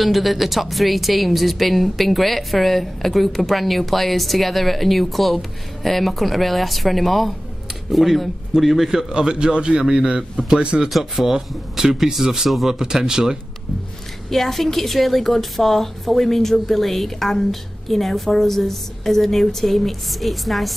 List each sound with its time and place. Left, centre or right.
0.0 s speech: centre
9.1 s a man's voice: right
10.9 s speech: centre
14.3 s speech: centre